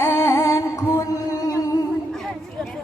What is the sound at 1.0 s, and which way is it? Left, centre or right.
Mantra, left.